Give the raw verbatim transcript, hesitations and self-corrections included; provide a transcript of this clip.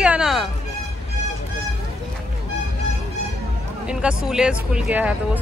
ना, इनका शूलेस खुल गया है तो वो।